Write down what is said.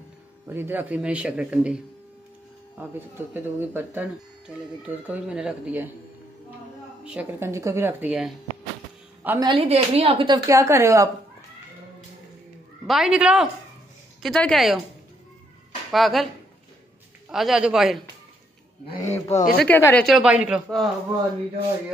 और इधर रख दी मैंने शकरकंदी। अभी तो दूध पे दूंगी बर्तन। चले भी दूध को भी मैंने रख दिया है, शकरकंदी को भी रख दिया है। अब मैं अली देख रही हूँ आपकी तरफ, क्या कर रहे हो आप? बाहर निकलो, किधर गए हो पागल? आ जाओ, आ जाओ बाहर। नहीं। इधर क्या कर रहे हो? चलो बाहर निकलो।